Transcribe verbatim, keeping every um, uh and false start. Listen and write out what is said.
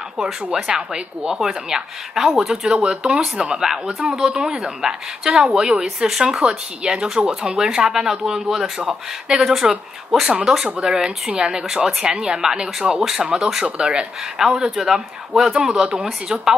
或者是我想回国，或者怎么样，然后我就觉得我的东西怎么办？我这么多东西怎么办？就像我有一次深刻体验，就是我从温莎搬到多伦多的时候，那个就是我什么都舍不得扔。去年那个时候，前年吧，那个时候我什么都舍不得扔，然后我就觉得我有这么多东西，就把。